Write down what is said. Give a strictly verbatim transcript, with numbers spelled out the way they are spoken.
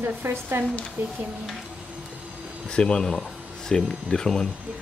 The first time they came in. Same one or not? Same, different one?